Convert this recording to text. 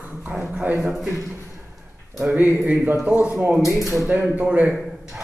Kaj da ti? In zato smo mi potem tole.